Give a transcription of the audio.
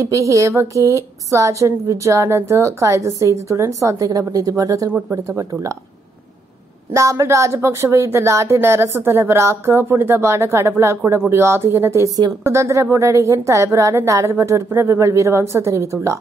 Hewage sergeant Vijayanand கைது செய்ததுடன் சந்தேக நபர் நீதிமன்றத்தில் முற்படுத்தப்பட்டுள்ளார். நாமல் ராஜபக்சவை இந்த நாட்டின் அரசு தலைவராக்க புனிதமான கடவுளால் கூட முடியாது என தேசிய சுதந்திர முன்னணியின் தலைவரான நாடாளுமன்ற உறுப்பினர் விமல் வீரவன்ச தெரிவித்துள்ளார்.